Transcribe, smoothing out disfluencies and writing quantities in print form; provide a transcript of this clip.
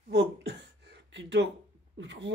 Ki tō.